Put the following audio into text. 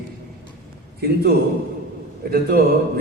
কিন্তু এটা তো।